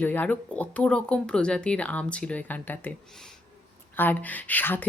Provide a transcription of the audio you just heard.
আরও কত রকম প্রজাতির আম ছিল এখানটাতে। আর সাথে।